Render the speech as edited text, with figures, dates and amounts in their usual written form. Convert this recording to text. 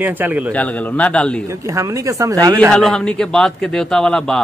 चल गेलो, चल गेलो, ना डाललियो, क्योंकि हमनी के समझावे। ई हलो हमनी के बात के देवता वाला बात।